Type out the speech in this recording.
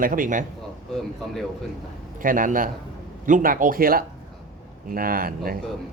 อะไรเข้าไปอีกไหม ก็เพิ่มความเร็วขึ้นครับ แค่นั้นนะ ลูกหนักโอเคละ ครับ น่านนะ ก็เพิ่ม